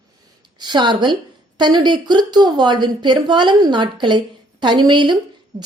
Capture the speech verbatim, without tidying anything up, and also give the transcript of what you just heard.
ஷார்வல் தன்னுடைய குருத்துவ வாழ்வின் பெரும்பாலான நாட்களை தனிமையிலும்.